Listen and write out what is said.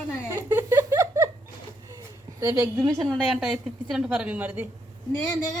రేపు ఎగ్జిబిషన్ ఉన్నాయంట, తెప్పించినట్టు పర మీ మరిది. నేను.